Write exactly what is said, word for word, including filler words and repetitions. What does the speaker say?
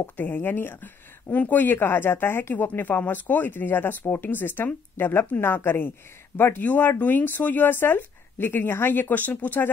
रोकते हैं, यानी उनको ये कहा जाता है कि वो अपने फार्मर्स को इतनी ज्यादा supporting system develop ना करें। But you are doing so yourself. लेकिन यहाँ ये क्वेश्चन पूछा।